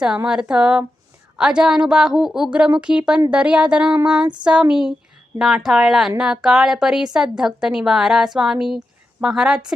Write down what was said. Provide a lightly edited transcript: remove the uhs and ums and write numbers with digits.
समर्थ. अजानुबाहू उग्रमुखी पण दर्यादरमा स्वामी, नाठाळा न काळ परी सद्धक्त निवारा स्वामी. महाराज.